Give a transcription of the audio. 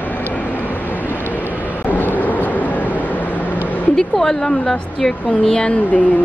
Hindi ko alam last year kung yan din.